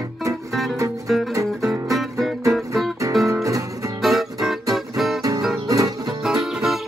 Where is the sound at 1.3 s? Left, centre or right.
Right.